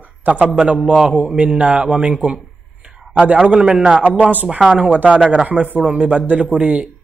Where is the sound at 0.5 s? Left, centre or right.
Right.